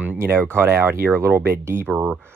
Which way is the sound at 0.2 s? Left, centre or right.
Right.